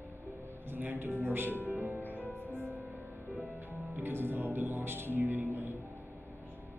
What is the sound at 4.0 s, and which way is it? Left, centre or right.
A man's voice, right.